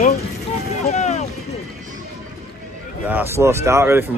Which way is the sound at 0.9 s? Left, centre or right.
Centre.